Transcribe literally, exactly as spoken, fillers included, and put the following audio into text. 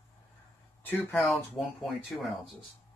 Two pounds, one point two ounces.